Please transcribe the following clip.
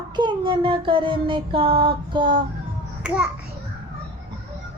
എങ്ങനെ കരയുന്നേ കാക്ക?